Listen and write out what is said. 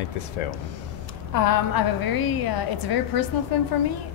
Make this film? I have a very, it's a very personal film for me.